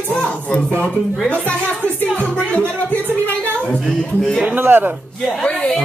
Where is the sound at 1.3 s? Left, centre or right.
Left.